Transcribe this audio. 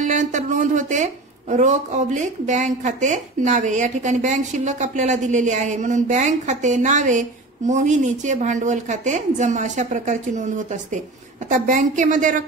आणल्यानंतर नोंद होते रोख ऑब्लिक बँक खाते नावे. या ठिकाणी बँक शिल्लक आपल्याला दिलेली आहे, म्हणून बँक खाते नावे मोहिनीचे भांडवल खाते जमा अशा प्रकारची नोंद होत असते. आता बँकेमध्ये रक्कम.